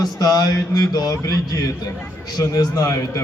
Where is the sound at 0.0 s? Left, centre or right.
Left.